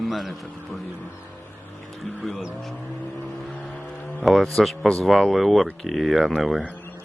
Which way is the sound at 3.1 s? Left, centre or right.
Centre.